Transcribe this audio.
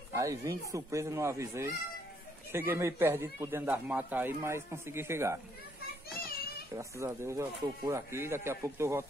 Aí vim de surpresa, não avisei. Cheguei meio perdido por dentro das matas aí, mas consegui chegar. Graças a Deus eu estou por aqui, daqui a pouco estou voltando.